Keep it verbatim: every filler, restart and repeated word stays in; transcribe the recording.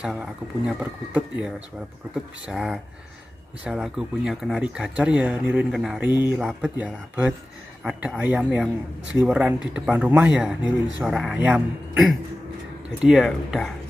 Misal aku punya perkutut ya suara perkutut bisa. Misal aku punya kenari gacor ya niruin kenari, labet ya labet. Ada ayam yang seliweran di depan rumah ya niruin suara ayam. Jadi ya udah.